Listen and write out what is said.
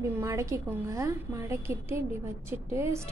இப்படி மடக்கிக்கோங்க. மடக்கிட்டு இப்படி வச்சுட்டு.